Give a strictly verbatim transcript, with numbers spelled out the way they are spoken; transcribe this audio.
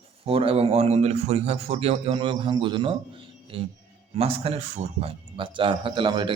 Four এবং one গুণ দিলে ফোরই হয়। ফোরকে এমনভাবে ভাঙবো যেন এই মাঝখানের ফোর হয় বা চার হয়। তাহলে আমরা এটা।